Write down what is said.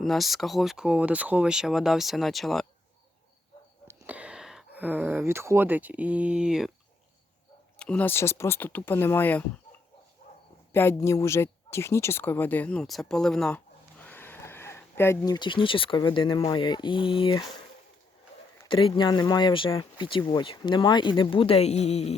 У нас з Каховського водосховища вода вся почала відходить, і у нас зараз просто тупо немає 5 днів уже технічної води, ну, це поливна. 5 днів технічної води немає і 3 дня немає вже питьової. Немає і не буде, і.